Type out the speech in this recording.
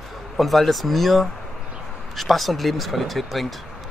Und weil das mir Spaß und Lebensqualität bringt.